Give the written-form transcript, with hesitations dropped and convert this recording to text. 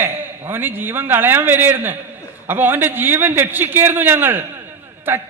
ഓന് ജീവൻ കളയാൻ വരികയായിരുന്നു. അപ്പൊ ഓന്റെ ജീവൻ രക്ഷിക്കായിരുന്നു ഞങ്ങൾ.